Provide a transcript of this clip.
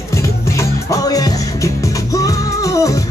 Oh yeah. Ooh.